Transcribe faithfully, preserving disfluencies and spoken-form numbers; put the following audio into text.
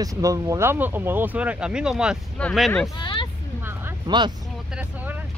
Nos volamos como dos horas, a mí no más, o menos. Más, más. Más. Como tres horas.